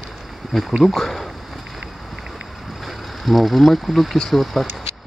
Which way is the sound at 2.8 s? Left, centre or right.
Centre.